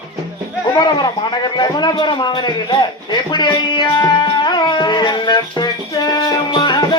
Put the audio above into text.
குமரபுரம் மாநகர்ல. குமரபுரம் மாநகரில. எப்படி ஐயா? என்ன பெற்ற?